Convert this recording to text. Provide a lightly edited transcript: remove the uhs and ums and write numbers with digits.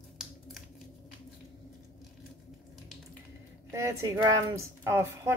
30 grams of honey.